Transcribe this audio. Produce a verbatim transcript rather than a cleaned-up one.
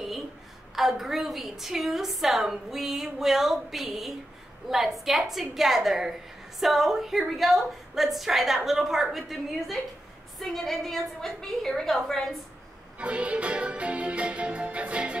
A groovy twosome we will be. Let's get together. So here we go. Let's try that little part with the music. Sing it and dance it with me. Here we go, friends. We will be.